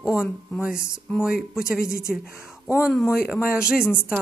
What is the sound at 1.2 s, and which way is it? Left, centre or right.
Speech, centre.